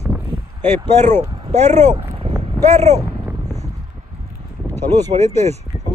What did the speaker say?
¡Hey, perro! ¡Perro! ¡Perro! Saludos, parientes.